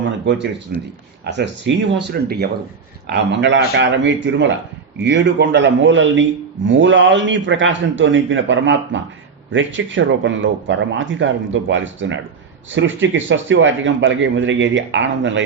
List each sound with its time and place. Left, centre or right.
0.7 s speech: right